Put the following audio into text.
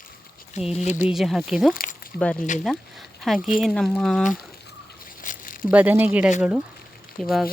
ಇಲ್ಲಿ ಬೀಜ ಹಾಕಿದ್ದು ಬರಲಿಲ್ಲ. ಹಾಗೆಯೇ ನಮ್ಮ ಬದನೆ ಗಿಡಗಳು ಇವಾಗ.